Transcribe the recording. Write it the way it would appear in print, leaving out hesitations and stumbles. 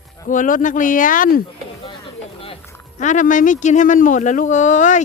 กลัวรถนักเรียน อ้าว ทำไมไม่กินให้มันหมดล่ะลูกเอ้ย